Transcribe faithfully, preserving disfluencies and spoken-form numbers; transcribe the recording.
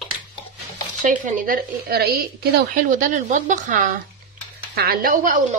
شايفه ان ده رقيق كده وحلو، ده للمطبخ. هعلقه بقى.